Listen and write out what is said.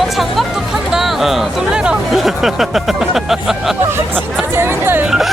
장갑도 판다. 어. 놀래라. 진짜 재밌다 여기.